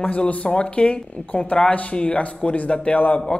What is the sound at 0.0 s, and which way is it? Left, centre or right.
Speech, left.